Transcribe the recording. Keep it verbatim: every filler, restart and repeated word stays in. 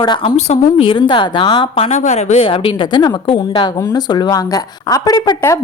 அம்சமும் இருந்தாதான் பணவரவு அப்படின்றது நமக்கு உண்டாகும்னு சொல்லுவாங்க. அப்படிப்பட்ட.